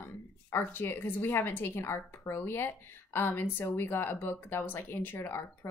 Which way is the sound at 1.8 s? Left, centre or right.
Left.